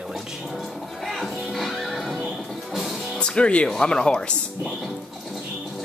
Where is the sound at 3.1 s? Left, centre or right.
Centre.